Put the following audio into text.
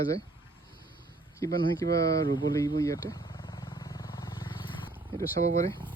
যায়। কিবা নহয় কিবা ৰুব লাগিব ইয়াতে। এইটো চাব পাৰে।